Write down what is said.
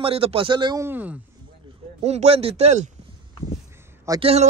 Marito, para hacerle un buen ditel. ¿A quién se lo